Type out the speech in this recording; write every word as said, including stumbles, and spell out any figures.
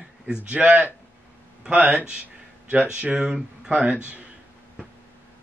Is Jut Punch, Jut Shun Punch.